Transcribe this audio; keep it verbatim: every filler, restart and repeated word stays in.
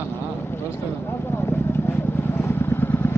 ತೋರಿಸ್ತಾ.